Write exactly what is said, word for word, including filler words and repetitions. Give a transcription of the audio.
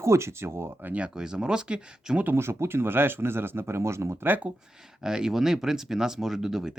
Хоче цього е, ніякої заморозки. Чому? Тому що Путін вважає, що вони зараз на переможному треку, е, і вони, в принципі, нас можуть додавити.